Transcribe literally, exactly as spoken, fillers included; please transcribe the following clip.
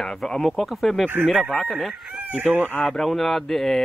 A Mococa foi a minha primeira vaca, né? Então a Brauna, ela, é,